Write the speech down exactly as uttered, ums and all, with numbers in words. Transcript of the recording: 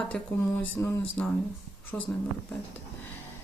Комусь, ну не знаю, що з ними робити.